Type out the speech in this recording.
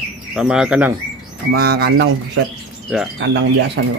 Sama kandang. Sama kandang set. Ya. Kandang biasa nih.